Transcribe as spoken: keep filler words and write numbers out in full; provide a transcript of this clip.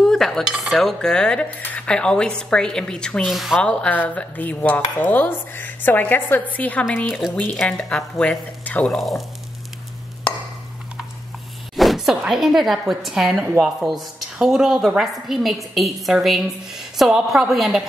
That looks so good. I always spray in between all of the waffles. So I guess let's see how many we end up with total. So I ended up with ten waffles total. The recipe makes eight servings, so I'll probably end up